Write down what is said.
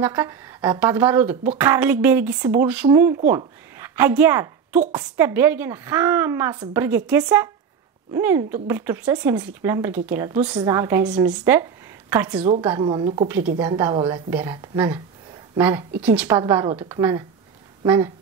Bunaqa подбородок, bu qarilik belgisi bo'lishi mumkin. Agar to'qqizta belgini hammasi birga kelsa, men bilib turibsiz, semizlik bilan birga keladi. Bu sizni organizmingizda kortizol gormonini ko'pligidan dalolat beradi. Mana ikkinchi подбородок, mana.